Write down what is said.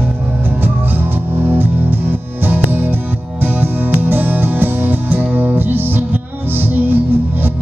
Just about sleep.